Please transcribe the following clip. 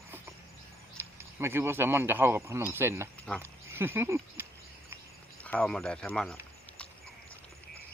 ไม่คิดว่าแซลมอนจะเข้ากับขนมเส้นนะ ข้าวมาแดดแซลมอนอ่ะ